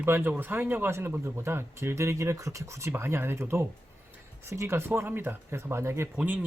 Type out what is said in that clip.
일반적으로 사행여과 하시는 분들보다 길들이기를 그렇게 굳이 많이 안 해줘도 쓰기가 수월합니다. 그래서 만약에 본인이